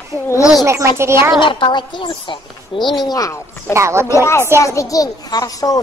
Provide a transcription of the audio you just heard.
Нужных материалов. Например, полотенце не меняют. Да, вот убирают каждый день хорошо.